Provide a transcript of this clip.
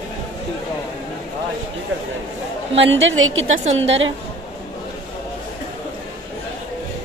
मंदिर देख कितना सुंदर है।